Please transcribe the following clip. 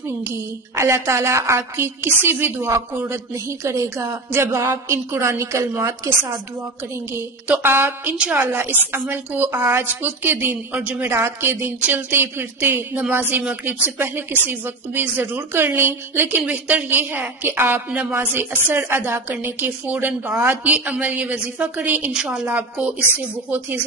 होंगी। अल्लाह ताला आपकी किसी भी दुआ को रद्द नहीं करेगा जब आप इन कुरानी कलमात के साथ दुआ करेंगे। तो आप इंशाअल्लाह इस अमल को आज बुध के दिन और जुमेरात के दिन चलते फिरते नमाज़ मगरिब से पहले किसी वक्त भी जरूर कर लें, लेकिन बेहतर ये है कि आप नमाज असर अदा करने के फौरन बाद ये अमल, ये वजीफा करें। इंशाअल्लाह आपको इससे बहुत ही।